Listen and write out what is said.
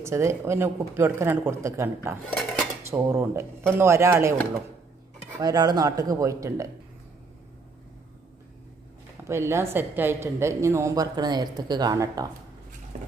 വെച്ചത് പിന്നെ കുപ്പി കൊടുക്കാനാണ് കൊടുത്തേക്കാണ് കേട്ടോ. ചോറുണ്ട്. ഇപ്പം ഇന്ന് ഒരാളേ ഉള്ളൂ, ഒരാൾ നാട്ടിലേക്ക് പോയിട്ടുണ്ട്. അപ്പോൾ എല്ലാം സെറ്റായിട്ടുണ്ട്. ഇനി നോമ്പറക്കണ നേരത്തേക്ക് കാണട്ടോ.